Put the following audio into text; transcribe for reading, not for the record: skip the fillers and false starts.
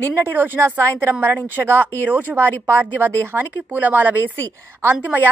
నిన్నటి రోజున సాయంత్రం మరణించగా ఈ రోజు వారి పార్థివ దేహానికి పూలమాల వేసి అంతిమ.